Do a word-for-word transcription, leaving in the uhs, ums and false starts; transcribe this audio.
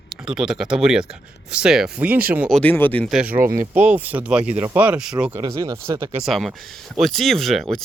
Тут отака табуретка. Все, в іншому один в один теж ровний пол, все, два гідропари, широка резина, все таке саме. Оці вже, оці.